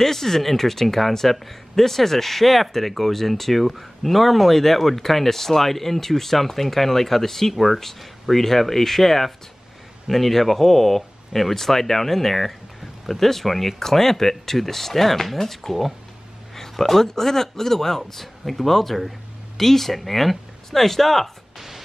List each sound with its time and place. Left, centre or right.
0.0 s speech: centre
21.5 s music: centre